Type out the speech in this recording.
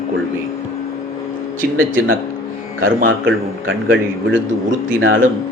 கொள்வேன். சின்ன சின்ன கர்மாக்கள் உன் கண்களில் விழுந்து உறுத்தினாலும்.